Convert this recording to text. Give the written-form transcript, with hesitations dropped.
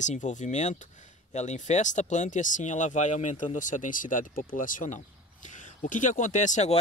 Desenvolvimento, ela infesta a planta e assim ela vai aumentando a sua densidade populacional. O que que acontece agora?